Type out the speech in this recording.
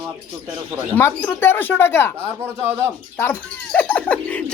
মাত্র 1300 টাকা। মাত্র 1300 টাকা। তারপরে চাওয়া দাম। তারপর।